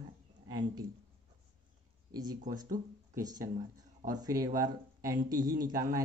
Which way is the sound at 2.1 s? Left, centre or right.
Centre.